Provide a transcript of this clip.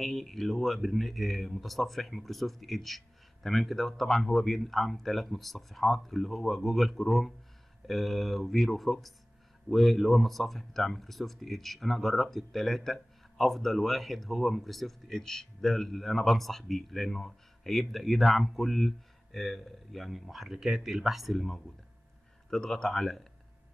اللي هو متصفح Microsoft Edge. تمام كده. طبعا هو بيدعم ثلاث متصفحات اللي هو Google Chrome و Firefox، واللي هو المتصفح بتاع Microsoft Edge. أنا جربت الثلاثة، أفضل واحد هو Microsoft Edge، ده اللي أنا بنصح بيه لأنه هيبدأ يدعم كل يعني محركات البحث اللي موجودة. تضغط على.